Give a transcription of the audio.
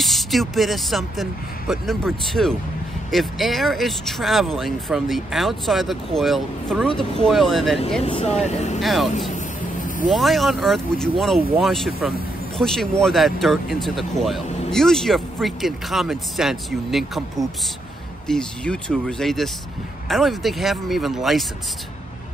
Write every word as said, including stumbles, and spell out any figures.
Stupid or something? But number two, if air is traveling from the outside of the coil, through the coil, and then inside and out, why on earth would you want to wash it from pushing more of that dirt into the coil? Use your freaking common sense, you nincompoops. These YouTubers, they just, I don't even think half of them even licensed.